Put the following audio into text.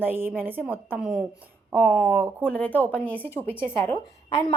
ఏమి అనేసి మొత్తము కూలర్ అయితే ఓపెన్ చేసి చూపించేశారు. అండ్.